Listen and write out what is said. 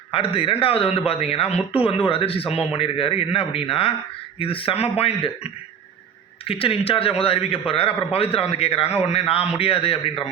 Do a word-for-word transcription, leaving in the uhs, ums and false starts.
அடுத்து இரண்டாவது வந்து பார்த்தீங்கன்னா முத்து வந்து ஒரு அதிர்ச்சி சம்பவம் பண்ணியிருக்காரு. என்ன அப்படின்னா, இது செம்ம பாயிண்ட். கிச்சன் இன்சார்ஜாக முதல் அறிவிக்கப்படுறாரு. அப்புறம் பவித்ரா வந்து கேட்குறாங்க, உடனே நான் முடியாது அப்படின்ற.